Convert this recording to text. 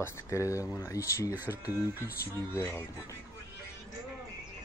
Пластиктери мына ичи, сырты күйдү, ичи күйбөй калды.